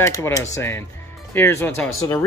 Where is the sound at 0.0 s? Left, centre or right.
Centre.